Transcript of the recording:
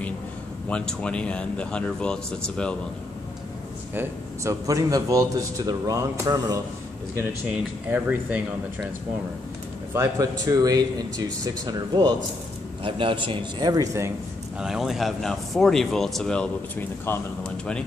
120 and the 100 volts that's available now. Okay, so putting the voltage to the wrong terminal is going to change everything on the transformer. If I put 208 into 600 volts, I've now changed everything, and I only have now 40 volts available between the common and the 120.